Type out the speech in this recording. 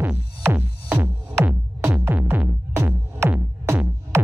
(no speech)